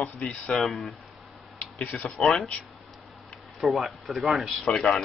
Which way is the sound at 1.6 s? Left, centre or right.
Left.